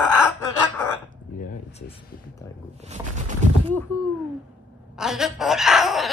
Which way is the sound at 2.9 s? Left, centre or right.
Right.